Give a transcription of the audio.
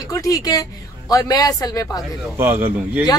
बिल्कुल ठीक है और मैं असल में पागल हूँ। पागल हूँ ये।